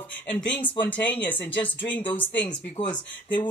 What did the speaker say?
And being spontaneous and just doing those things because they will.